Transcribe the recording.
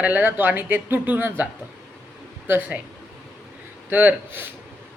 करायला जातो आणि ते तुटूनच जातं, तसं आहे. तर.